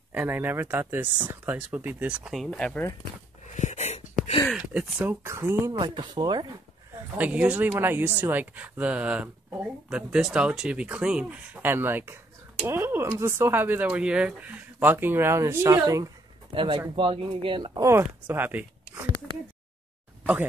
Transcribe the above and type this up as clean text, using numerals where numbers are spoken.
And I never thought this place would be this clean ever. It's so clean, like the floor. Like usually we're not used to this Dollar Tree to be clean, and oh, I'm just so happy that we're here, walking around and shopping and vlogging again. Oh, so happy. Okay.